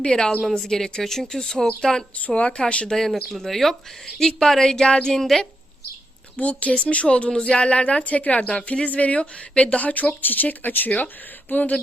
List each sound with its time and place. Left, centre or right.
0.0 s speech: centre
2.2 s speech: left
2.9 s speech: centre
6.3 s speech: left